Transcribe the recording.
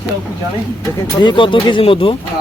দেখি কত কেজি মধু।